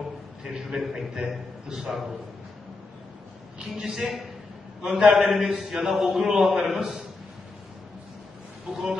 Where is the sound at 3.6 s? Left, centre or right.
Centre.